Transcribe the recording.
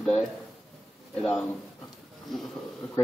Today. It a great.